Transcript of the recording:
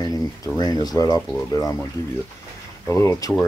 The rain has let up a little bit. I'm going to give you a little tour.